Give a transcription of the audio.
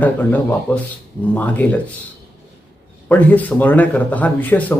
कडनं वापस मागेलच. पण हे समजण्याकरता हा विषय.